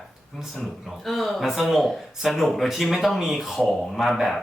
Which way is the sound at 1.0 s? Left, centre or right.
Centre.